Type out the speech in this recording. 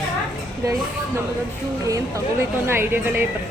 Guys, ನಮಗಂತೂ ಏನು ತಗೋಬೇಕು ಅನ್ನೋ ಐಡಿಯಾಗಳೇ.